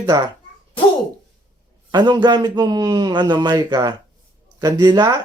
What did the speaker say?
Puh! Anong gamit mong ano, mahika? Kandila?